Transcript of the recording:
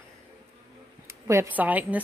website, and this